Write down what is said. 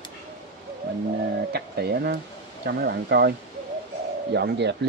Mình cắt tỉa nó cho mấy bạn coi, dọn dẹp.